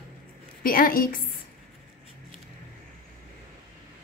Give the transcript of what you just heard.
P1 x.